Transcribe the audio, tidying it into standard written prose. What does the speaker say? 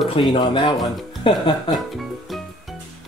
Clean on that one.